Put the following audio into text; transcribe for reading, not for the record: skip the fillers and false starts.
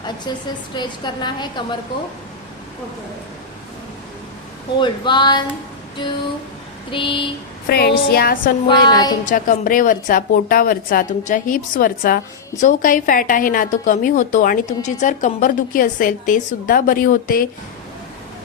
अच्छे से स्ट्रेच करना है कमर को. होल्ड, 1, 2, 3. फ्रेंड्स, या आसनमुळे ना तुमच्या कमरेवरचा, पोटावरचा, तुमच्या हिप्सवरचा जो काही फॅट आहे ना तो कमी होतो आणि तुमची जर कंबरदुखी असेल ते सुद्धा बरी होते.